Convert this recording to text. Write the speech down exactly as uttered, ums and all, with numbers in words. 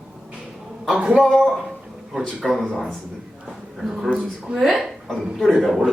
아, 고마워! 하고 집 가면서 안 쓰는? 약간 그럴 수 있을 것 같아. 왜? 아, 근데 목도리 내가 원래.